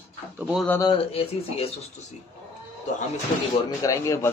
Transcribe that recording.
तो बहुत ज़्यादा ऐसी सी है, सुस्त सी। तो हम इसको डिवॉर्मिंग कराएंगे।